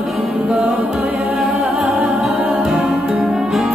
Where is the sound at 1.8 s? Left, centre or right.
Centre.